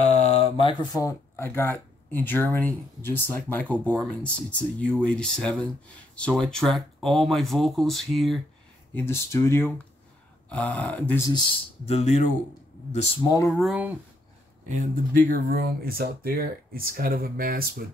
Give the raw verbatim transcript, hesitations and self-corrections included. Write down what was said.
Uh, microphone I got in Germany, just like Michael Bormann's. It's a U eighty-seven. So I tracked all my vocals here in the studio. Uh, this is the little, the smaller room, and the bigger room is out there. It's kind of a mess, but